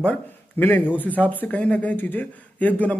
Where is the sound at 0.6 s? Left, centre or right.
Left.